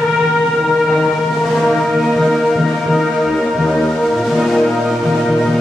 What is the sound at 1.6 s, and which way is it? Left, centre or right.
Music, centre.